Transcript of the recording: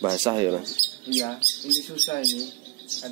Basah ya, Mas? Iya, ini susah ini.